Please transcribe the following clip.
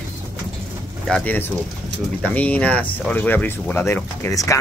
Ya tiene sus vitaminas. Ahora les voy a abrir su voladero. Que descanse.